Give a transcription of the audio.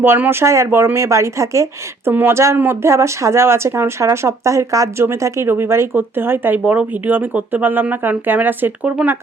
বরমশাই আর বড় মেয়ে বাড়ি থাকে, তো মজার মধ্যে আবার সাজাও আছে, কারণ সারা সপ্তাহের কাজ জমে থাকে, রবিবারেই করতে হয়। তাই বড় ভিডিও আমি করতে পারলাম না, কারণ ক্যামেরা সেট করবো না।